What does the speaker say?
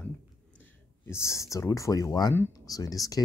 It's the root 41. So in this case,